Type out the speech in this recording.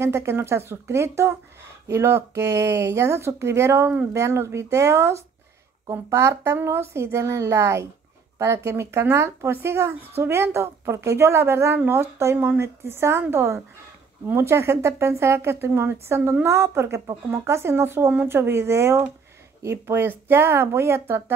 Gente que no se ha suscrito y los que ya se suscribieron, vean los videos, compártanlos y denle like para que mi canal pues siga subiendo, porque yo la verdad no estoy monetizando. Mucha gente pensará que estoy monetizando, no, porque pues como casi no subo muchos videos y pues ya voy a tratar.